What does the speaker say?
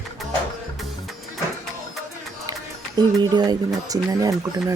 ఈ వీడియో అయితే నచ్చిందని అనుకుంటున్నాను.